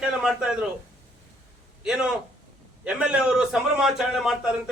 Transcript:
ಮಾಡ್ತಾ ಇದ್ರು. ಏನು MLA ಅವರು ಸಂಭ್ರಮಾಚರಣೆ ಮಾಡ್ತಾರಂತೆ.